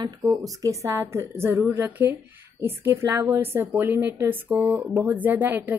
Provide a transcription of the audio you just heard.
को उसके साथ ज़रूर रखें। इसके फ्लावर्स पोलिनेटर्स को बहुत ज़्यादा अट्रैक्ट।